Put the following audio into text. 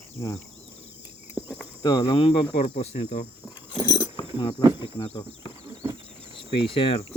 Yan. Ito, alam mo ba ang purpose nito? Mga plastic na to. Spacer.